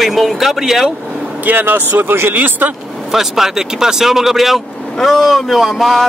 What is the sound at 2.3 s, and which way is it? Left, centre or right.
Speech, right.